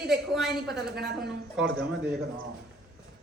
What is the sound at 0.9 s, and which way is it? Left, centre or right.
Speech, right.